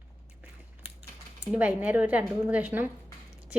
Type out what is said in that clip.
ഇനി വൈകുന്നേരം ഒരു 2-3 കഷ്ണം.